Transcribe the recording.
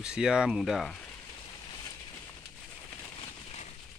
Usia muda.